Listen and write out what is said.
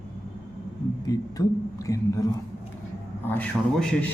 বিদ্যুৎ কেন্দ্র। আর সর্বশেষ।